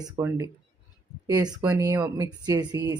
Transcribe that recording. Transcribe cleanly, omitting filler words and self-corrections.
వేసుకోండి. వేసుకొని మిక్స్ చేసి.